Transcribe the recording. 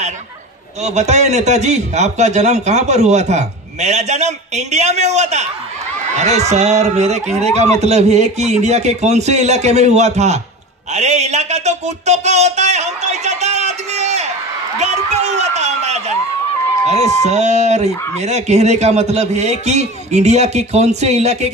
तो बताइए नेताजी, आपका जन्म कहाँ पर हुआ था? मेरा जन्म इंडिया में हुआ था। अरे सर, मेरे कहने का मतलब है कि इंडिया के कौन से इलाके में हुआ था? अरे इलाका तो कुत्तों का होता है, हम तो इज्जतदार आदमी है, घर पे हुआ था हमारा जन्म। अरे सर, मेरा कहने का मतलब है कि इंडिया के कौन से इलाके।